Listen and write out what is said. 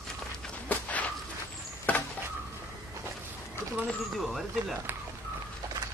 വന്നിട്ട് തിരിച്ചു പോ, വരത്തില്ല.